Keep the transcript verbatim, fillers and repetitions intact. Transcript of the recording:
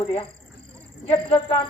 द्या. घेतलं तांदूळ.